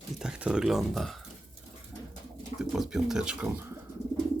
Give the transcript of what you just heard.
I tak to wygląda. Tu pod piąteczką.